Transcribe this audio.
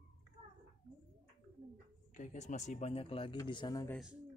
Oke guys, masih banyak lagi di sana guys.